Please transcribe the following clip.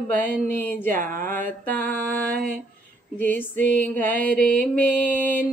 बन जाता है। जिस घर में।